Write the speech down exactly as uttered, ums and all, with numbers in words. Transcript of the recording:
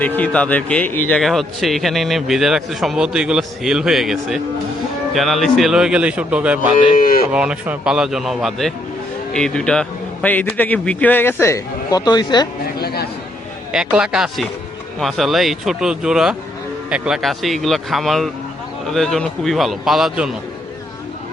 দেখি তাদেরকে। এই জায়গায় হচ্ছে এখানে এনে বেঁধে রাখছে, সম্ভবত এগুলো সেল হয়ে গেছে। জেনারেলি সেল হয়ে গেলে এইসব ডগায় বাঁধে, আবার অনেক সময় পালার জন্য বাঁধে। এই দুইটা ভাই, এই দুইটা কি বিক্রি হয়ে গেছে? কত হয়েছে? এক লাখ আশি। মাশাআল্লাহ, এই ছোট জোড়া এক লাখ আশি। এগুলো খামারের জন্য খুবই ভালো, পালার জন্য।